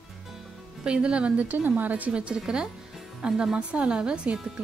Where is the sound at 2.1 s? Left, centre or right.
Centre.